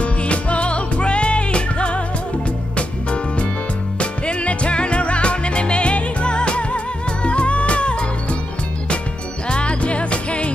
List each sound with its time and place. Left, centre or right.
0.0 s music: left
4.0 s music: left
9.5 s music: left